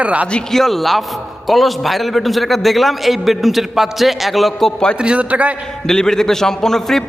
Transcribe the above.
রাজকীয় লাভ কলস viral bedroom set একটা দেখলাম। এই বেডরুম সেট পাচ্ছে 1,35,000 টাকায়, ডেলিভারি দেখবে সম্পূর্ণ ফ্রি।